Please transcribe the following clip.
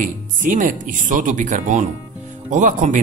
Cimet i sodu bikarbonu. Ova kombinacija.